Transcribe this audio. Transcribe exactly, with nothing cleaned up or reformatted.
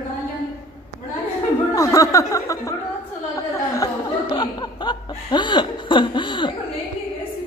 बना लिया, बना लिया, बड़ा अच्छा लगा था हमको। देखो नई नई रेसिपी।